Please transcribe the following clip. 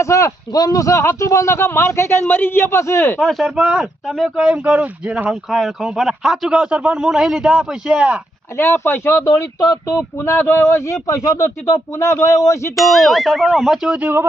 છે, ગોમનું છે, સાચું બોલ, નકર માર ખાઈ ખાઈને મરી ગયા પછી. પણ સરપંચ, તમે કોઈ એમ કરું જેને હમ ખાય ખાઉં, પણ સાચું કહું સરપંચ, હું નહીં લીધા પૈસા. અલ્યા, પૈસો દોડી તો તું પુના જોયો છે, પૈસો દોડતી તો પુના જોયો છે તું. પણ સરપંચ, આમાં કેવું થયું ખબર?